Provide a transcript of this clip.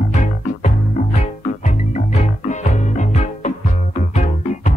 (no speech)